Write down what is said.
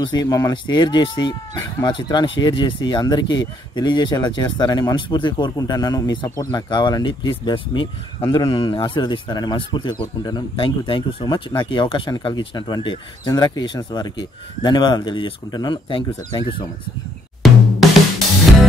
చూసి మమ్మల్ని షేర్ చేసి, మా చిత్రాన్ని షేర్ చేసి అందరికీ తెలియజేసేలా చేస్తారని మనస్ఫూర్తిగా కోరుకుంటున్నాను. మీ సపోర్ట్ నాకు కావాలండి. Please bless me. అందరూ నన్ను ఆశీర్వదిస్తారని మనస్ఫూర్తిగా కోరుకుంటున్నాను. Thank you, thank you so much. నాకు ఈ అవకాశాన్ని కలిగించినటువంటి చంద్ర క్రియేషన్స్ వారికి ధన్యవాదాలు తెలియజేసుకుంటున్నాను. Thank you sir, thank you so much.